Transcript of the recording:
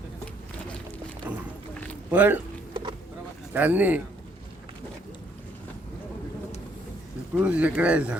पण त्यांनी इकडून जिकडायचा.